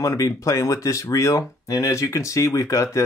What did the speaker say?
I'm going to be playing with this reel, and as you can see, we've got the